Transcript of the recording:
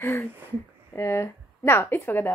Na, itt fogod.